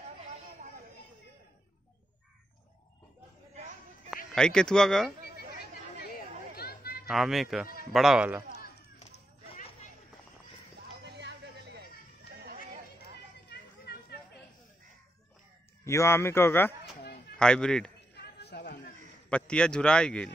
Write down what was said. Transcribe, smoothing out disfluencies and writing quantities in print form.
हई केथुआ का? आमे का बड़ा वाला। यो आमे का होगा हाइब्रिड। पत्तियां झुराई गई।